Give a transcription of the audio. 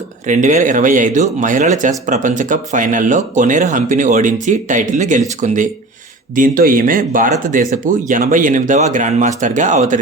2025 మహిళల చెస్ ప్రపంచ కప్ ఫైనల్లో కొనేరు హంపిని ఓడించి టైటిల్ను గెలుచుకుంది. దీంతో ఈమె భారతదేశపు 88వ గ్రాండ్ మాస్టర్గా అవతరించింది.